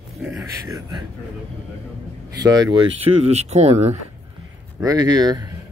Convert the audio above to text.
Yeah, shit. Sideways to this corner right here.